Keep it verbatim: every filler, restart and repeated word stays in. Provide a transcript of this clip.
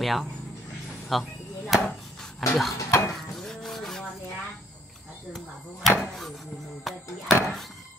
Béo. Không. Ăn được.